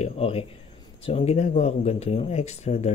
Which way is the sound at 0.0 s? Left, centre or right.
Left.